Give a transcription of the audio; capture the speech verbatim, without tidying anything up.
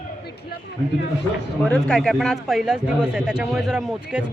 बरंच काय काय, पण आज पहिलाच दिवस आहे, त्याच्यामुळे जरा मोजकेच.